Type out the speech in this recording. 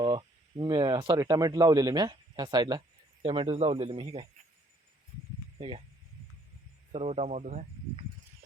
Sorry, tomato लावलेले मी ह्या साईडला टमॅटोज लावलेले मी. ठीक आहे, ठीक आहे, सर्व टमाटो आहे.